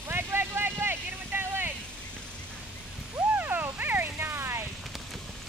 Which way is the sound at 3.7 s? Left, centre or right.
Right.